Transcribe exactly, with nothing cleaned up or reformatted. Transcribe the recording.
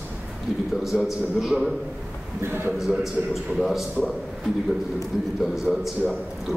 Digitalizacija države, digitalizacija gospodarstva i digitalizacija društva.